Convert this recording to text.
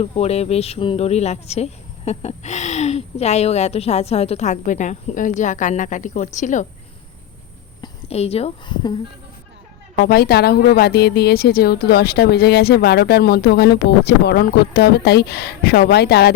পরে বেশ সুন্দরই লাগছে। যাই হোক, এত সাজ হয়তো থাকবে না, যা কান্নাকাটি করছিল। এই যে সবাই তাড়াহুড়ো বাঁধিয়ে দিয়েছে, যেহেতু 10টা বেজে গেছে, 12টার মধ্যে ওখানে পৌঁছে বরণ করতে হবে, তাই সবাই তাড়া।